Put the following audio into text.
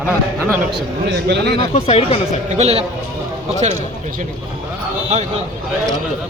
నాకు సైడ్ కన్నా సార్. ఒకసారి.